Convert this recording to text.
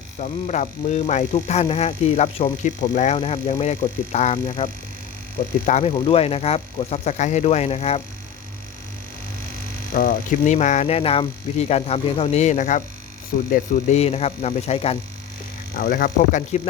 สำหรับมือใหม่ทุกท่านนะฮะที่รับชมคลิปผมแล้วนะครับ ยังไม่ได้กดติดตามนะครับ กดติดตามให้ผมด้วยนะครับ กด Subscribe ให้ด้วยนะครับ ก็คลิปนี้มาแนะนำวิธีการทำเพียงเท่านี้นะครับ สูตรเด็ดสูตรดีนะครับนำไปใช้กัน เอาละครับ พบกันคลิปหน้า